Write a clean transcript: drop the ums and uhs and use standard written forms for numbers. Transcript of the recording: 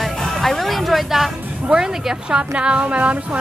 I really enjoyed that. We're in the gift shop now. My mom just wanted